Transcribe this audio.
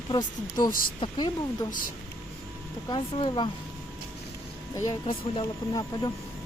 Просто дощ, такий був дощ, така злива. А я якраз гуляла по Неаполю.